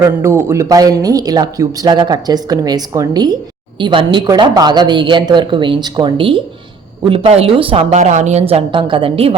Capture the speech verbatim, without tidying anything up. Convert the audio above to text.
రెండు ఉల్లిపాయల్ని ఇలా క్యూబ్స్ లాగా కట్ చేసుకుని వేసుకోండి. ఇవన్నీ కూడా బాగా వేగేంత వరకు వేయించుకోండి. ఉల్లిపాయలు సాంబార్ ఆనియన్స్ అంటాం కదండి.